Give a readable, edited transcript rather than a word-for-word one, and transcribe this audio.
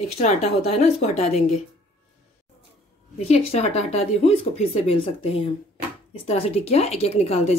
Extra आटा होता है ना, इसको हटा देंगे। देखिए एक्स्ट्रा आटा हटा दी हूँ, इसको फिर से बेल सकते हैं हम। इस तरह से टिक्कियाँ एक एक निकालते।